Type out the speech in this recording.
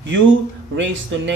U raised to